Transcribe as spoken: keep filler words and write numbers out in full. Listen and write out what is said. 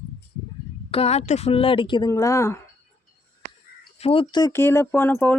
காற்று ஃபுல்லாக அடிக்குதுங்களா? பூத்து கீழே போன.